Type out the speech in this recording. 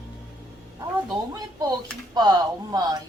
아, 너무 예뻐, 김밥. 엄마.